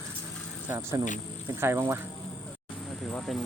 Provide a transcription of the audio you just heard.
สนับสนุนเป็นใครบ้างวะ ก็ถือว่าเป็น